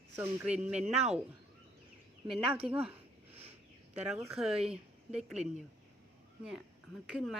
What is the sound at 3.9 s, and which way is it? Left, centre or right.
Speech, centre.